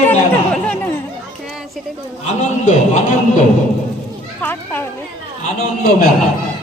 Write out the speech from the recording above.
মেলা। হলো না। হ্যাঁ, সেটাই তো। আনন্দ আনন্দ। থাক তাহলে। আনন্দ মেলা।